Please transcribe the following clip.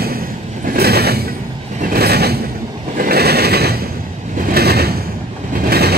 (no speech)